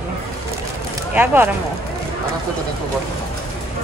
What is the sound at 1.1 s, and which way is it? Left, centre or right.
Speech, centre.